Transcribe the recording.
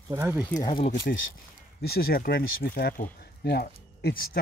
But over here, have a look at this. This is our Granny Smith apple. Now, it's